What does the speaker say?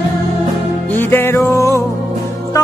이대로.